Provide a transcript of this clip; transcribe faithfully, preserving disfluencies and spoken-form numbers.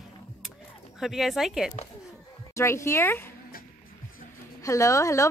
Hope you guys like it. Right here. Hello, hello.